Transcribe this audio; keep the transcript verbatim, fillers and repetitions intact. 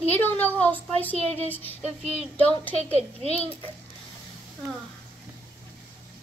You don't know how spicy it is if you don't take a drink. Ah.